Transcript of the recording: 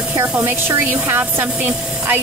Careful, make sure you have something. I